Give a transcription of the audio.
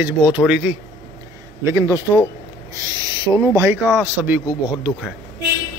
बहुत हो रही थी, लेकिन दोस्तों सोनू भाई का सभी को बहुत दुख है।